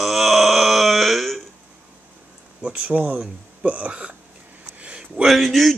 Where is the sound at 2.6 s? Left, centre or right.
Right.